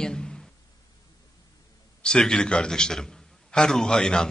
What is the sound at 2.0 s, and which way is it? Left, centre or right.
A man's voice, centre.